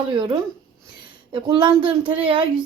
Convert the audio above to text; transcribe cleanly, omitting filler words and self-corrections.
Alıyorum. Kullandığım tereyağı.